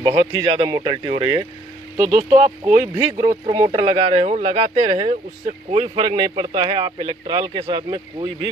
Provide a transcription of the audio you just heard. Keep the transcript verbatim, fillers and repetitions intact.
बहुत ही ज़्यादा मोर्टेलिटी हो रही है। तो दोस्तों आप कोई भी ग्रोथ प्रमोटर लगा रहे हो लगाते रहें, उससे कोई फ़र्क नहीं पड़ता है। आप इलेक्ट्रॉल के साथ में कोई भी।